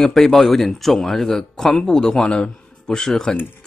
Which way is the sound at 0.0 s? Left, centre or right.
Centre.